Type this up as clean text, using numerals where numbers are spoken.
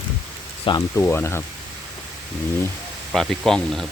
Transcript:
สามตัวนะครับ นี่ปลาพี่ก้องนะครับ